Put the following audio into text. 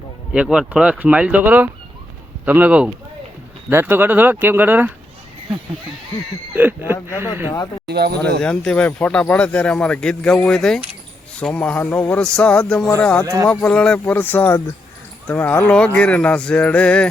એકવાર થોડાક સ્માઇલ તો કરો, તમને કહું. દાંત તો કાઢો થોડાક, કેમ કાઢો ને? અમારે જયંતિભાઈ ફોટા પાડે ત્યારે અમારે ગીત ગાવું હોય તઈ, સોમાહાનો વરસાદ મારા હાથમાં પલળે પ્રસાદ, તમે હાલો ગીરના શેડે.